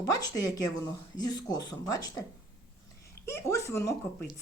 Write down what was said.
Бачите, яке воно зі скосом, бачите? І ось воно копиться.